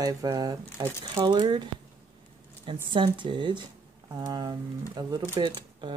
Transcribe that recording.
I've colored and scented a little bit.